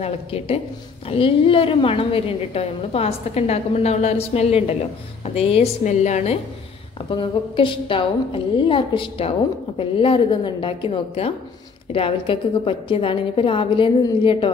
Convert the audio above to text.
ഇളക്കിയിട്ട് നല്ലൊരു മണം വരുന്നുണ്ട് കേട്ടോ. നമ്മൾ പാസ്ത ഒക്കെ ഉണ്ടാക്കുമ്പോൾ ഉണ്ടാവുള്ള ഒരു സ്മെല്ലുണ്ടല്ലോ, അതേ സ്മെല്ലാണ്. അപ്പോൾ നിങ്ങൾക്കൊക്കെ ഇഷ്ടമാവും, എല്ലാവർക്കും ഇഷ്ടമാവും. അപ്പോൾ എല്ലാവരും ഇതൊന്ന് ഉണ്ടാക്കി നോക്കുക. രാവിലേക്കൊക്കെ പറ്റിയതാണ്. ഇനിയിപ്പോൾ രാവിലെ ഇല്ല കേട്ടോ.